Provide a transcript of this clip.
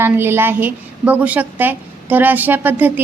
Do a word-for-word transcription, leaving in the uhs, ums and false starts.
आणलेला आहे, बघू शकताय. तर अशा पद्धतीने.